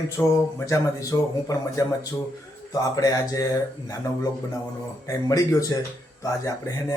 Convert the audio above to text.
છો? મજામાં જ છો? હું પણ મજામાં જ છું. તો આપણે આજે નાનો બ્લોગ બનાવવાનો ટાઈમ મળી ગયો છે. તો આજે આપણે હેને.